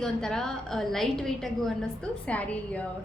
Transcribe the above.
ಇದೊಂಥರ ಲೈಟ್ ವೆಯ್ಟಾಗೂ ಅನ್ನಿಸ್ತು ಸ್ಯಾರಿ.